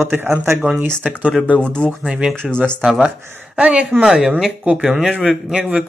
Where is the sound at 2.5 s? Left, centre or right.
Centre.